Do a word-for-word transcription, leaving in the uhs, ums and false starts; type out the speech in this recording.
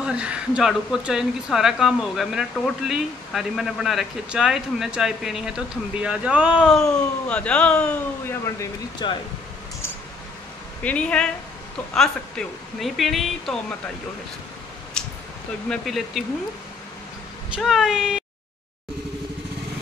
और झाड़ू पोछा इनकी सारा काम हो गया मेरा टोटली। अरे मैंने बना रखी है चाय, तुमने चाय पीनी है तो तुम भी आ जाओ आ जाओ। यह बन रही मेरी चाय, पीनी है तो आ सकते हो, नहीं पीनी तो मत आइयो फिर। तो मैं पी लेती हूँ चाय।